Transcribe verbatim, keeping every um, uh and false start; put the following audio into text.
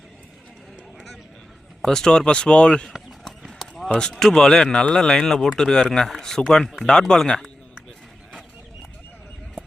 First over first ball. First பாலே நல்ல லைனில் போட்டுருக்காருங்க சுகன். டாட் பாலுங்க.